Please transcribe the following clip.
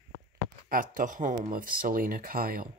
At the home of Selina Kyle.